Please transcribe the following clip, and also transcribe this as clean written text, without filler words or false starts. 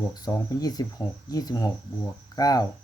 วก2เป็น26 26บวก9